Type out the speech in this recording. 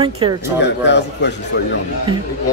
Character. He got 1,000 questions for you, don't he?